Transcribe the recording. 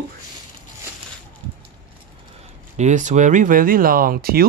This very very long tube.